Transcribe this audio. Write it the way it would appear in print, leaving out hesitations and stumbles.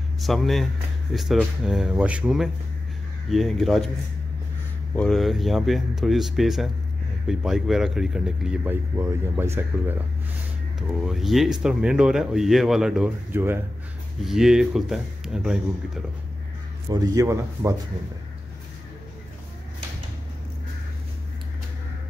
सामने इस तरफ वॉशरूम है, ये गैराज में, और यहाँ पे थोड़ी स्पेस है कोई बाइक वगैरह खड़ी करने के लिए, बाइक या बाईसाइकिल वगैरह। तो ये इस तरफ मेन डोर है और ये वाला डोर जो है ये खुलता है ड्राइंग रूम की तरफ, और ये वाला बाथरूम है।